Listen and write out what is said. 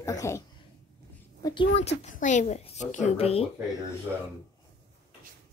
Okay. What do you want to play with, That's a Scooby? replicator zone.